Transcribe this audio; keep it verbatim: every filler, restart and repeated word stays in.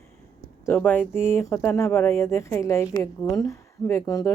তো বাইদি কথা না বাড়াইয়া দেখাইলাই বেগুন বেগুন।